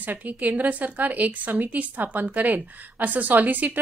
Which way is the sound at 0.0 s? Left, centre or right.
Right.